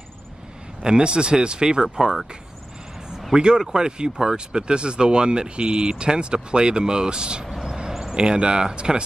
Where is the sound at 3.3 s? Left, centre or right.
Centre.